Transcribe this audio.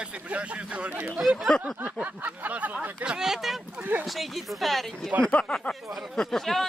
Починаєш їсти огірки. Чуєте? Ще йдіть спереді. Ще.